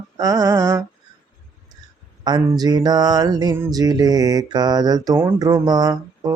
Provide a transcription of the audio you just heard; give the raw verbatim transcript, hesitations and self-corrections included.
ஆ. அஞ்சினால் நெஞ்சிலே காதல் தோன்றுமா?